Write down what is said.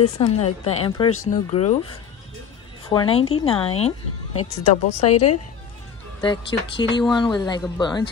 This one, like the Emperor's New Groove, $4.99. It's double-sided. The cute kitty one with like a bunch.